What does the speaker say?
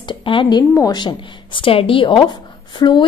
And in motion. Study of fluid.